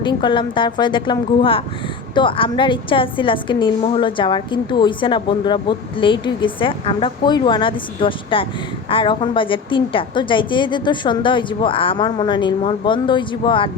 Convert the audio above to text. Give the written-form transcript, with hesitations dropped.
করলাম, তারপরে দেখলাম গুহা। তো আমরার ইচ্ছা আছিল আজকে নীরমহলও যাওয়ার, কিন্তু হইছে না বন্ধুরা, বহুত লেট হয়ে গেছে। আমরা কই রওনা দিছি 10টায়, আর এখন বাজে 3টা। তো যাইতে যাইতে তো সন্ধ্যা হয়ে যাব, আমার মনে হয় নীরমহল বন্ধ হয়ে যাব। আর।